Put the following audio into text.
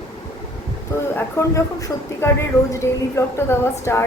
তো এখন যখন সত্যিকারের রোজ ডেইলি ব্লগটা দেওয়া স্টার্ট।